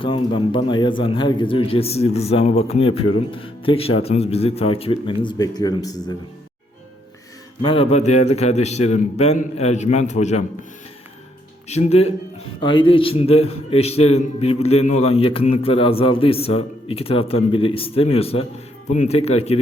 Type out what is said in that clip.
Kanalımdan bana yazan herkese ücretsiz yıldızname bakımı yapıyorum. Tek şartımız bizi takip etmeniz, bekliyorum sizleri. Merhaba değerli kardeşlerim, ben Ercüment Hocam. Şimdi aile içinde eşlerin birbirlerine olan yakınlıkları azaldıysa, iki taraftan biri istemiyorsa bunun tekrar geri